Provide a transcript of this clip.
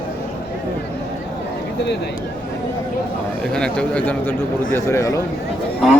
এখানে একজন একজন গরু দিয়ে চলে গেল।